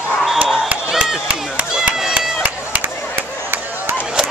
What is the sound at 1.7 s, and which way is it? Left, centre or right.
Run, centre.